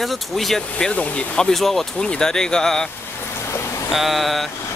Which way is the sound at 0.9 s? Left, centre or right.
Left.